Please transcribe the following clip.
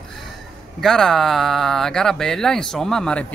Gara bella, insomma, mare.